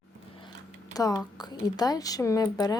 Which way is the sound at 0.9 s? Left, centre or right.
Centre.